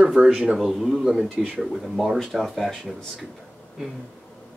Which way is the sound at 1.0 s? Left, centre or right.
Centre.